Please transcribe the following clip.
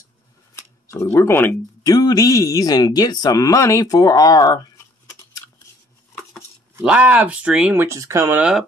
So we're going to do these and get some money for our live stream, which is coming up.